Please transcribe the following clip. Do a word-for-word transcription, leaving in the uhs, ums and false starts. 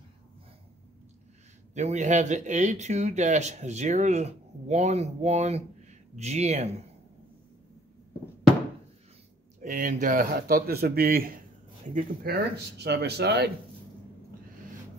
Then we have the A two dash zero one one G M. And uh, I thought this would be a good comparison side by side.